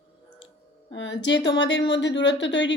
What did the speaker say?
যে তোমাদের মধ্যে দূরত্ব তৈরি।